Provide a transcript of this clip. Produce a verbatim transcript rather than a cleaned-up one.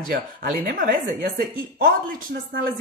Ali nema veze, ja se i odlično snalazim.